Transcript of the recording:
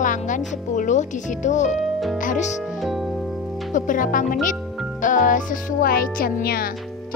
Pelanggan 10 di situ harus beberapa menit sesuai jamnya.